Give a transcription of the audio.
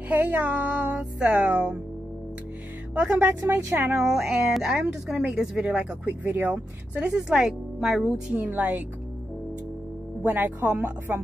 Hey y'all, so welcome back to my channel, and I'm just gonna make this video like a quick video. So this is like my routine, like when I come from